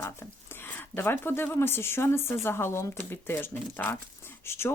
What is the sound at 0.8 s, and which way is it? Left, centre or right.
Speech, left.